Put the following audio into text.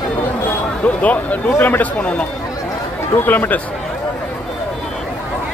2 kilometres போகணும். 2 kilometres.